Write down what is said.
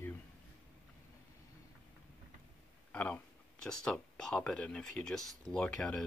I don't know, just a puppet, and if you just look at it.